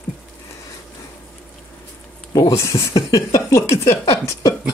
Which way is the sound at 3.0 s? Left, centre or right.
Left.